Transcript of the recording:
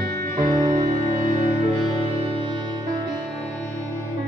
(no speech)